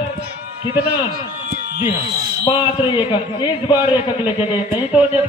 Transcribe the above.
कितना? जी हाँ, मात्र एक अंक। इस बार एक अंक लेके गए, नहीं तो।